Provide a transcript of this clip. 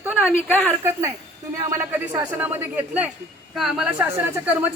तो ना आम्ही काय हरकत नाही. तुम्ही आम्हाला कधी शासनामध्ये घेतलंय का? आम्हाला शासनाच्या कर्मचारी.